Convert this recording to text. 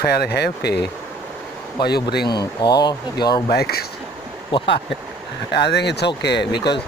Very happy. Why you bring all your bags? Why? I think it's okay because.